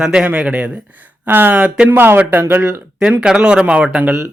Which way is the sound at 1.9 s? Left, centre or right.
Right.